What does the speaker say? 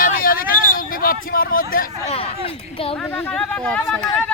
এদিকে কিন্তু বিপদ সীমার মধ্যে।